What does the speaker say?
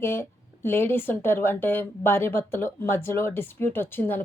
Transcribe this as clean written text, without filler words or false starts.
Ladies ఉంటారు, అంటే భార్యాభర్తలు మధ్యలో డిస్ప్యూట్ వచ్చిందనుకో.